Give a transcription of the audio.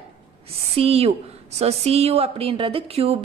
Cu. So Cu அப்படின்றது cube.